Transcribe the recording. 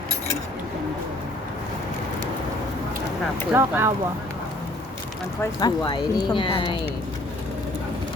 ค่ะเปิด ลอกเอาบ่ มันค่อยสวย นี่ไง